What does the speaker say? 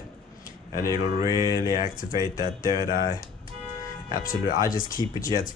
And it'll really activate that third eye. Absolutely. I just keep it here to